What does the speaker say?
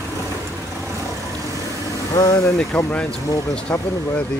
And then they come round to Morgan's Tavern, where the